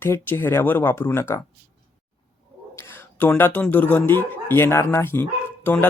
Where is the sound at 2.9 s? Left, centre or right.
Left.